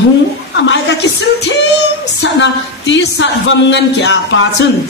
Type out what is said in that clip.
Hung amai ka kisil thim sana ti sat vam ngan ki a pa chun.